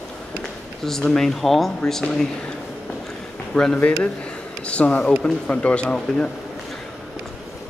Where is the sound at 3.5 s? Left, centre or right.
Centre.